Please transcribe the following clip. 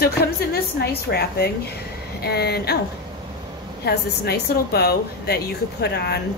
So it comes in this nice wrapping, and oh, has this nice little bow that you could put on.